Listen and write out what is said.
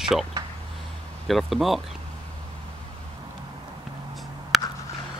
Shot. Get off the mark.